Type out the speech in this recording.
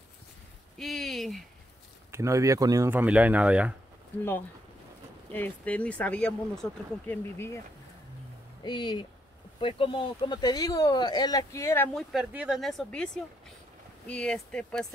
Y que no vivía con ningún familiar ni nada ya. No, ni sabíamos nosotros con quién vivía. Y pues como te digo, él aquí era muy perdido en esos vicios. Y pues.